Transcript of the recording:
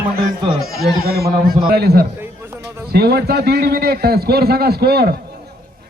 मंडळींचं या ठिकाणी मनापासून राहिले सर. शेवटचा 1.5 मिनिट. स्कोर सांगा, स्कोर.